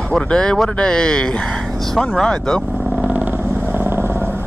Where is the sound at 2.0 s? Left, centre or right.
Centre.